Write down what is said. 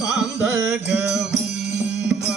അന്തകവും.